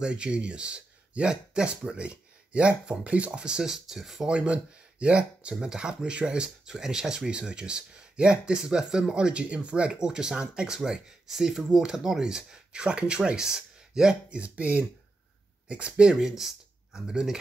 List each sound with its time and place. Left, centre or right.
0.0 s speech: centre
4.3 s speech: right
14.4 s speech: right; by 17.4 s centre